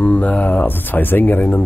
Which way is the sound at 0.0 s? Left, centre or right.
Left.